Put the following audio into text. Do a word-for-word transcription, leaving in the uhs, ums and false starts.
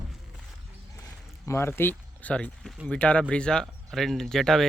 Maruti, sorry, Vitara Brezza రెండు Zeta.